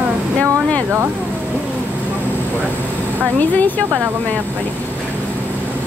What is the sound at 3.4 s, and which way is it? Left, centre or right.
Speech, left.